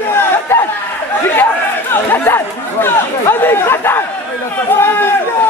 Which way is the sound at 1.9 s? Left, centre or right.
Left.